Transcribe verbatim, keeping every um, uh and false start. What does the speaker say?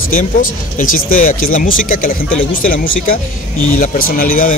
Tiempos. El chiste aquí es la música, que a la gente le guste la música y la personalidad.